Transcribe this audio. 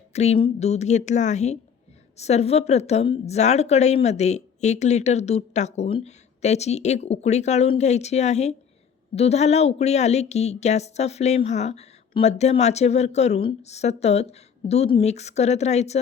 Cream दूध घेतलं आहे. सर्वप्रथम जाड कढईमध्ये 1 लिटर दूध टाकून त्याची एक उकळी काढून घ्यायची आहे. दुधाला उकळी आली की गॅसचा फ्लेम हा मध्यम आचेवर करून सतत दूध मिक्स करत राहायचं.